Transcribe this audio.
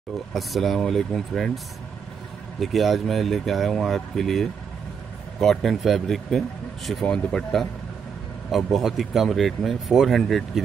तो अस्सलाम वालेकुम फ्रेंड्स, देखिए आज मैं लेके आया हूँ आपके लिए कॉटन फैब्रिक पे शिफॉन दुपट्टा और बहुत ही कम रेट में 400 की।